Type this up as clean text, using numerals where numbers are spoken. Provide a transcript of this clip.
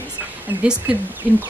And this could include